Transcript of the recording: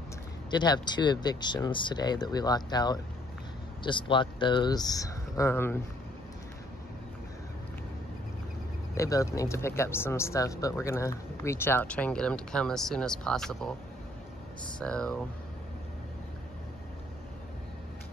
Did have two evictions today that we locked out. Just walked those. They both need to pick up some stuff, but we're gonna reach out, try and get them to come as soon as possible. So.